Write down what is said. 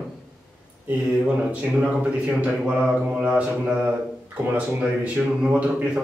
Y bueno, siendo una competición tan igualada como la segunda división, un nuevo tropiezo.